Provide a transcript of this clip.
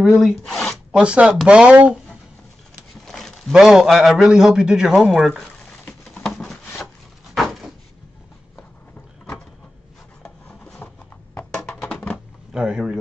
Really? What's up, Bo? Bo, I really hope you did your homework. All right, here we go.